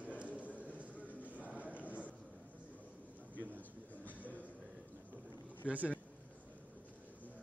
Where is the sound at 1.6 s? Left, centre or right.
Right.